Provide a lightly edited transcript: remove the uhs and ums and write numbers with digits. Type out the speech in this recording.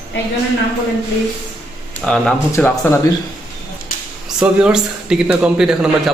একজনের নাম বলেন প্লিজ। নাম হচ্ছে রাফসান আবির। So viewers, ticket না কমপ্লিট, এখন আমরা।